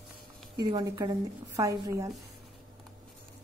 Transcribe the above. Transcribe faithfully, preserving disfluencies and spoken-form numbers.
ఇదిగోండి ఇక్కడ ఉంది ఫైవ్ రియాల్.